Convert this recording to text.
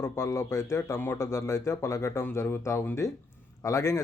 రూపాయల లోపు అయితే టమోటా ధరలు అయితే పలకటం జరుగుతూ ఉంది. అలాగే.